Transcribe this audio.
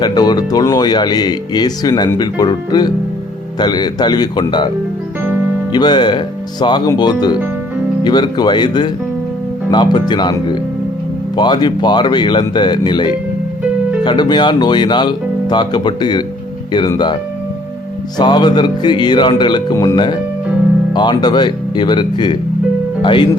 கண்ட ஒரு தொழுநோயாளியை இயேசுவின் அன்பில் பொருட்டு தழுவிக்கொண்டார். இவர் சாகும்போது இவருக்கு வயது 44. பாதி பார்வை இழந்த நிலை, கடுமையான நோயினால் தாக்கப்பட்டு இருந்தார். சாவதற்கு ஈராண்டுகளுக்கு முன்ன ஆண்டவர் இவருக்கு 5